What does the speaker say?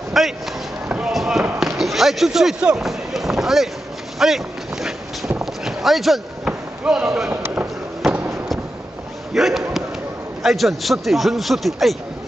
Allez. Allez, tout de suite. Allez, allez. Allez, John. Allez, John, sautez, genou sauté. Allez.